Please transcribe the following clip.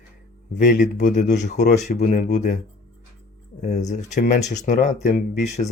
Виліт буде дуже хороший, бо не буде. Чим менше шнура, тим більше.